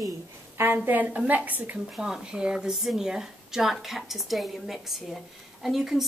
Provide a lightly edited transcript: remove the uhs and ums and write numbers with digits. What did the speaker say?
And then a Mexican plant here, the zinnia, giant cactus dahlia mix here. And you can